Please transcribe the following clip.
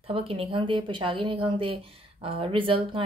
ꯊꯕꯛꯀꯤꯅꯤ ꯈꯪꯗꯦ, ꯄꯩꯁꯥꯒꯤꯅꯤ ꯈꯪꯗꯦ, ꯔꯤꯖꯜ꯫